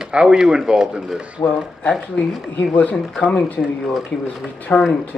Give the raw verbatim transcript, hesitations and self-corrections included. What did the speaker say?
How were you involved in this? Well, actually, he wasn't coming to New York. He was returning to